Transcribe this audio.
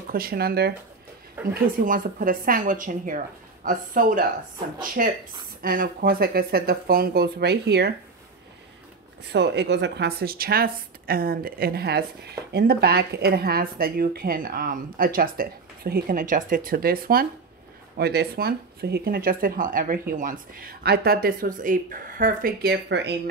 Cushion under in case he wants to put a sandwich in here, a soda, some chips, and of course, like I said, the phone goes right here. So it goes across his chest, and it has in the back, it has that you can adjust it. So he can adjust it to this one or this one. So he can adjust it however he wants. I thought this was a perfect gift for a